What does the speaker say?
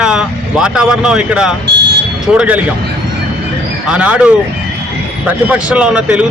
వాతావరణం ఇక్కడ చూడగలిగాం. ఆనాడు ప్రతిపక్షంలో ఉన్న తెలుగు